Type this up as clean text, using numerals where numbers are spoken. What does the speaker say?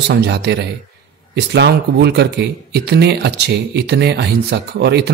समझाते रहे। इस्लाम कबूल करके इतने अच्छे, इतने अहिंसक और इतना।